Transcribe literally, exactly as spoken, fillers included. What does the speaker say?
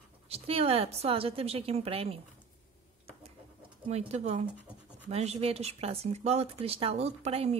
Estrela, pessoal, já temos aqui um prémio. Muito bom. Vamos ver os próximos. Bola de cristal, outro prémio.